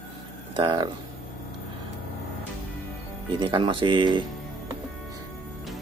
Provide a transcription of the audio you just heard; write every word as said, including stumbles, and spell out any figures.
Bentar. Ini kan masih.